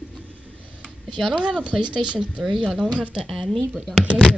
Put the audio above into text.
If y'all don't have a PlayStation 3, y'all don't have to add me, but y'all can.